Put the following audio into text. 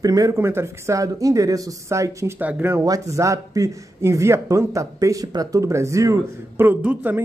Primeiro comentário fixado, endereço, site, Instagram, WhatsApp, envia planta, peixe para todo o Brasil, produto também.